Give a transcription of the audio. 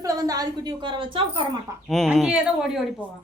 வந்து ஆதிக்குட்டி உட்கார வச்சா உட்கார மாட்டான், அங்கேயே தான் ஓடி ஓடி போவான்.